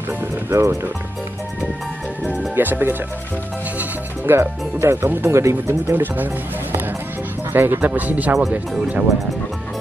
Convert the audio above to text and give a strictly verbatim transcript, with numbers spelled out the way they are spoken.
Tuh, tuh, tuh, tuh, tuh. Uh, biasa guys ya. Enggak, udah kamu tuh enggak ada imut-imutnya udah sekarang. Nah, kayak kita posisi di sawah guys, tuh di sawah ya.